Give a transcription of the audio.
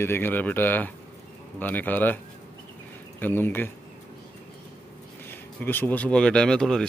ये देखें रैबिट आया है, दाने खा रहा है गंदम के, क्योंकि सुबह सुबह का टाइम है, थोड़ा।